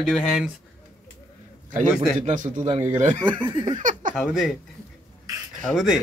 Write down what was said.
Your hands. கையை பிடிச்சிட்டுனா சுத்துதான்னு கேக்குறாரு. खाऊ दे, खाऊ दे.